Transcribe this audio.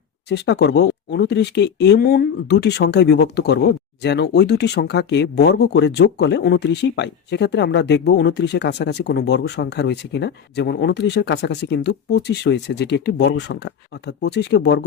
চেষ্টা করব 29কে এমন দুটি সংখ্যায় বিভক্ত করব যেন ওই দুটি সংখ্যাকে বর্গ করে যোগ করলে 29ই পাই। সেক্ষেত্রে আমরা দেখব 29-এর কাছাকাছি কোনো বর্গ সংখ্যা রয়েছে কিনা। যেমন 29-এর কাছাকাছি কিন্তু 25 রয়েছে, যেটি একটি বর্গ সংখ্যা, অর্থাৎ 25কে বর্গ।